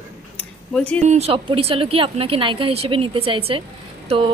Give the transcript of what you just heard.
বলছি সব পরিচালকই আপনাকে নায়িকা হিসেবে নিতে চাইছে, তো।